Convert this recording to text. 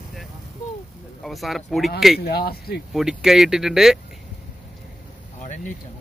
അവസാന പൊടിക്കൈ ഇട്ടിട്ടുണ്ട്.